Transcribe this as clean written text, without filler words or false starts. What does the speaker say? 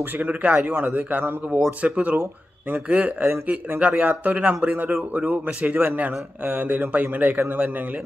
സൂക്ഷിക്കേണ്ട ഒരു കാര്യമാണത്. കാരണം നമുക്ക് വാട്സപ്പ് ത്രൂ നിങ്ങൾക്ക് അറിയാത്ത ഒരു നമ്പറിൽ നിന്നൊരു മെസ്സേജ് തന്നെയാണ് എന്തെങ്കിലും പേയ്മെൻറ്റ് അയക്കാൻ വന്നെങ്കിൽ.